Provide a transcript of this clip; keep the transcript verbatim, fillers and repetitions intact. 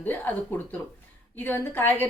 அது கொடுத்துரும். இது வந்து காய்கறி.